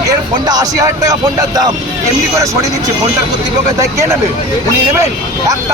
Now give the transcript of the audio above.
এর ফোনটা 80,000 টাকা ফোনটার দাম, এমনি করে সরিয়ে দিচ্ছে। ফোনটার কর্তৃপক্ষের দায় কে নেবে? উনি নেবেন? একটা।